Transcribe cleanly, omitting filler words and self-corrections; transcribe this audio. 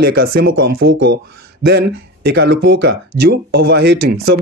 Aliweka simu kwa mfuko, then ikalipuka juu overheating. So.